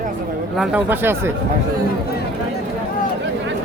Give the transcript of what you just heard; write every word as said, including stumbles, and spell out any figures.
লালটা ওপাশে আছে।